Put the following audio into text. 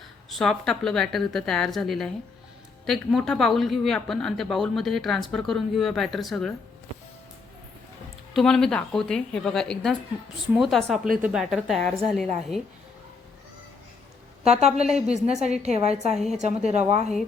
Soft आपलं batter इथं तयार झालेलं आहे. तर एक मोठा बाऊल घेऊया आपण आणि त्या बाऊलमध्ये हे ट्रान्सफर करून घेऊया बॅटर सगळं. तुम्हाला मी दाखवते. हे बघा, एकदम स्मूथ असं आपलं इथं बॅटर तयार झालेलं आहे. तर आता आपल्याला हे भिजण्यासाठी ठेवायचं आहे. ह्याच्यामध्ये रवा आहे.